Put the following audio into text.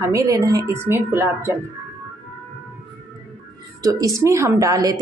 हमें लेना है इसमें गुलाब जल। तो इसमें हम डाल लेते